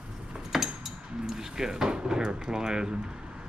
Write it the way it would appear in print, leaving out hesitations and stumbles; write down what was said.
And then just get a pair of pliers and